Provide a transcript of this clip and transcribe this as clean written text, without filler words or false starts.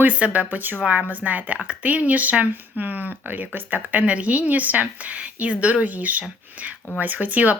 Ми себе почуваємо, знаєте, активніше, якось так енергійніше і здоровіше. Ось, хотіла.